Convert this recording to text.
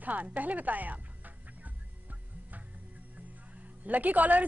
पहले बताएं आप। Lucky caller.